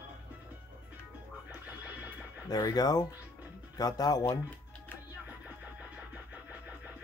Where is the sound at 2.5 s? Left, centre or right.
Left.